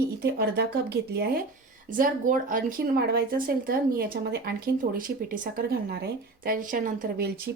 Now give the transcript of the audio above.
इथे अर्धा कप घेतली आहे. जर गोड आणखीन वाढवायचं असेल तर मी याच्यामध्ये आणखीन थोडीशी पिठी साखर घालणार आहे. त्याच्यानंतर वेलची.